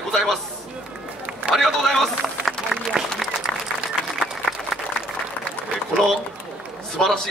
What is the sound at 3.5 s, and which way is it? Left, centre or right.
Applause, centre.